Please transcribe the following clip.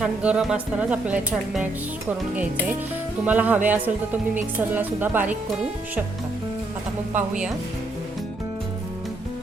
छान गरम असतानाच आपल्याला छान मॅश करून घ्यायचं आहे. तुम्हाला हवे असेल तर तुम्ही मिक्सरलासुद्धा बारीक करू शकता. आता आपण पाहूया.